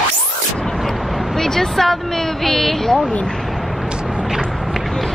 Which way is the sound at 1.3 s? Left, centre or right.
Centre.